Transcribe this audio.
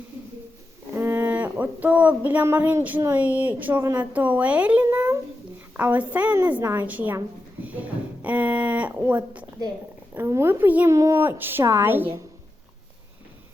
Ото біля Маринчиної чорна, то Еліна, а ось це я не знаю, чия. От, ми п'ємо чай. Моє.